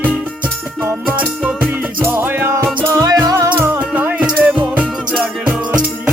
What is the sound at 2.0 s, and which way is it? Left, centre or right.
Music, right.